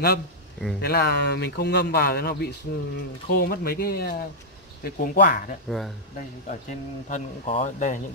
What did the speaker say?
Ngâm. Thế là mình không ngâm vào thì nó bị khô mất mấy cái cuống quả đấy. Đây ở trên thân cũng có, đây là những.